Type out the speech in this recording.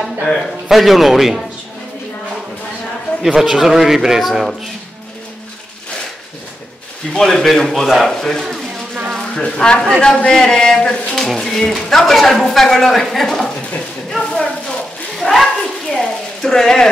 Fai gli onori. Io faccio solo le riprese oggi. Chi vuole bere un po' d'arte? Arte da bere per tutti. Dopo c'è il buffet quello vero. Io porto tre bicchieri. Tre.